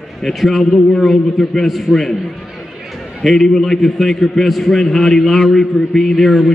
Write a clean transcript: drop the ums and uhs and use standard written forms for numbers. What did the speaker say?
And travel the world with her best friend. Haiti would like to thank her best friend, Heidi Lowry, for being there when